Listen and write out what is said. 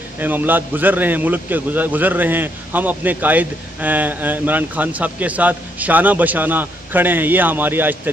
मामलात गुज़र रहे हैं, मुल्क के गुज़र रहे हैं, हम अपने कायद इमरान खान साहब के साथ शाना बशाना खड़े हैं। ये हमारी आज।